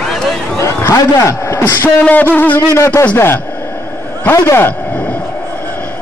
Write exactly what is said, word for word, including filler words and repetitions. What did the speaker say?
Hayda, ikkita uloqni yuz mingdan tashla. Hayda.